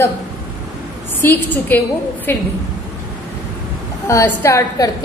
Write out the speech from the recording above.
सब सीख चुके हो, फिर भी स्टार्ट करते।